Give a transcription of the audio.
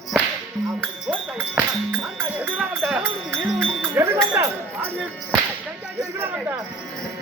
எதுக்குடா வந்த? எதுக்கு வந்த? எதுக்குடா வந்த?